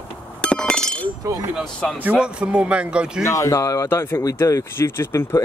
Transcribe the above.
Talking of sunset. Do you want some more mango juice? No. No, I don't think we do, because you've just been putting